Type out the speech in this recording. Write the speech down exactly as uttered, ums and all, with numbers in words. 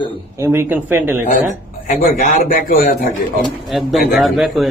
American fantail এটা, হ্যাঁ? একবার গার ব্যাক হয়ে থাকে। একদম গার ব্যাক হয়ে।